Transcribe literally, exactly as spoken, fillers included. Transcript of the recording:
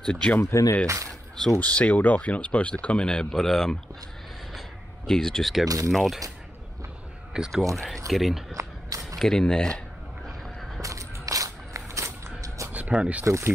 To jump in here. It's all sealed off, you're not supposed to come in here, but um, geezer just gave me a nod. Because go on, get in, get in there. There's apparently still people.